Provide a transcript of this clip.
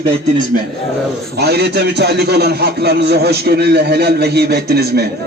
Ettiniz mi? Ahirete müteallik olan haklarınızı hoş gönülle helal ve hibe ettiniz mi?